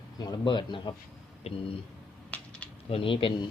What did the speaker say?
หัวระเบิดนะครับ เป็น ตัวนี้เป็น